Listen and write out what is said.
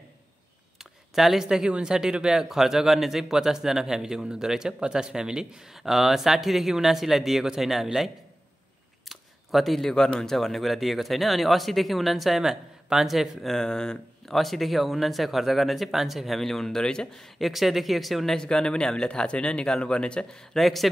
40देखि 59 रुपियाँ खर्च गर्ने चाहिँ 50जना फ्यामिली हुनुहुँदो रहेछ, 50 फ्यामिली। 60देखि 79लाई दिएको छैन हामीलाई, कतिले गर्नुहुन्छ भन्ने कुरा दिएको छैन। अनि 80देखि 99मा 500, 80देखि 99 खर्च गर्ने चाहिँ 500 फ्यामिली हुनुहुँदो रहेछ। 100देखि 119 गर्ने पनि हामीलाई थाहा छैन, निकाल्नु पर्नेछ। र एक सय।